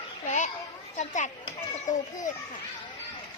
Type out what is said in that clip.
และกำจัดศัตรูพืชค่ะ